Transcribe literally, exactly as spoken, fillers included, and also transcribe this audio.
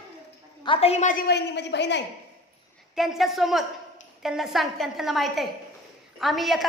आता ही माझी वहिनी, माझी बहीण आहे, त्यांच्यासमोर त्यांना सांगते आणि त्यांना माहीत आहे आम्ही एका.